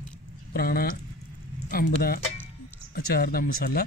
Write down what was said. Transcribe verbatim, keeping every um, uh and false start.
پرانا امب دا اچار دا مصالحہ۔